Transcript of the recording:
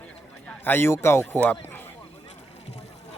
อายุ9 ขวบ